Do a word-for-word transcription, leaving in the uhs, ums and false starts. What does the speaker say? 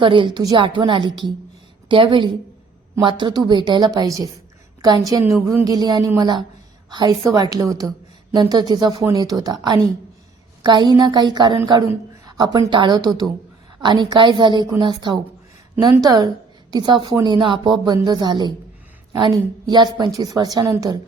करेल तुझी आठवण आली की. त्यावेळी मात्र तू भेटायला पाहिजेस. कांचन निघून गेली आणि मला हायसं वाटलं होतं. नंतर तिचा फोन येत होता आणि काही ना काही कारण काढून आपण टाळत होतो आणि काय झालंय कुणास ठाऊक. नंतर तिचा फोन येणं आपोआप बंद झाले आणि याच पंचवीस वर्षानंतर.